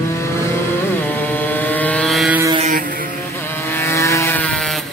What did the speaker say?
(no speech)